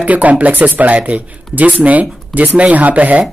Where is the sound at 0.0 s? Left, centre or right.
Right.